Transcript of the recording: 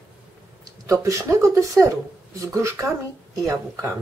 Do pysznego deseru z gruszkami i jabłkami.